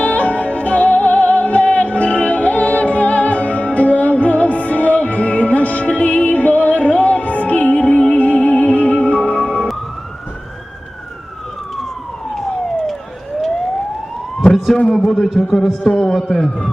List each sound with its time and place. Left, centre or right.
0.0 s music: left
14.8 s a man's voice: centre